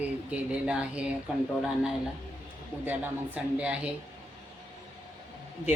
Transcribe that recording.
गेलेला आहे कंट्रोल आणायला. उद्याला मग संडे आहे.